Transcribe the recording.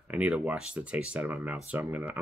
I need to wash the taste out of my mouth, so I'm